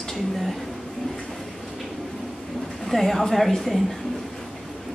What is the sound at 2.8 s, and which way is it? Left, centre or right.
Speech, centre.